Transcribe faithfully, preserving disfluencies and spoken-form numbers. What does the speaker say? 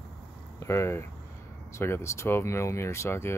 Alright, so I got this twelve millimeter socket.